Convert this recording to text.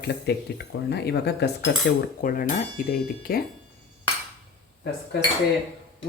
ತೆಗೆದಿಟ್ಕೊಳ್ಳೋಣ. ಇವಾಗ ಗಸಗಸೆ ಹುರ್ಕೊಳ್ಳೋಣ. ಇದೆ ಇದಕ್ಕೆ ಗಸಗಸೆ.